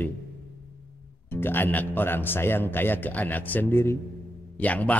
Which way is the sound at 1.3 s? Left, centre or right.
Left.